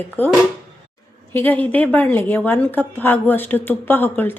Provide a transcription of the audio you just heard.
ಈಗ ಇದೇ ಬಾಣಲೆಗೆ 1 ಕಪ್ ಆಗುವಷ್ಟು ತುಪ್ಪ ಹಾಕೊಳ್ತೀನಿ.